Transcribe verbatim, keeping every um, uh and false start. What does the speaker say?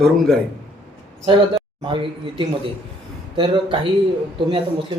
भरून काढेल. साहेब, आता महायुतीमध्ये तर काही तुम्ही आता मुस्लिम.